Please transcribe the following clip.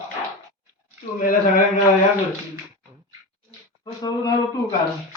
तू मेला सगळ्यांना ह्या करशील, फसवणार तू कारण.